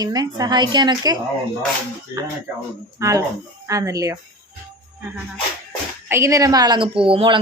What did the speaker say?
പിന്നെ സഹായിക്കാനൊക്കെ ആളുണ്ട്, ആളുണ്ട്, ചെയ്യാനൊക്കെ ആളുണ്ട്. ആൾ മോളുണ്ട്. ആന്നല്ലയോ? ആ ഹാ ഹാ. വൈകുന്നേരം ആളങ്ങ് പോവോ? മോളങ്ങ്.